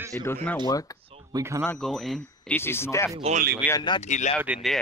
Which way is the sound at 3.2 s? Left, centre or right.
Right.